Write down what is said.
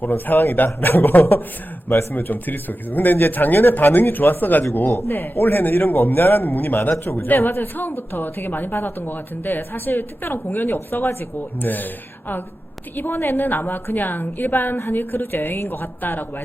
그런 상황이다라고 말씀을 좀 드릴 수가 있겠습니다. 근데 이제 작년에 반응이 좋았어가지고 올해는 이런 거 없냐라는 문의 많았죠, 그죠? 네, 맞아요. 처음부터 되게 많이 받았던 것 같은데 사실 특별한 공연이 없어가지고 네. 아, 이번에는 아마 그냥 일반 한일 크루즈 여행인 것 같다라고.